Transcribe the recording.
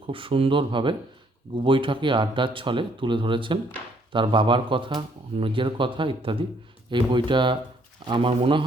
খুব সুন্দরভাবে বৈঠকি আড্ডার ছলে তুলে ধরেছেন তার বাবার কথা, নিজের কথা ইত্যাদি। এই বইটা আমার মনে হয়।